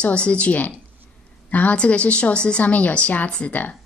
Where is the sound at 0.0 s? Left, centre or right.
Left.